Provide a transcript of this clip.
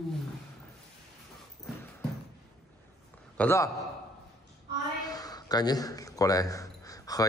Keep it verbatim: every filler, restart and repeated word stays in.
哥子，赶紧过来喝。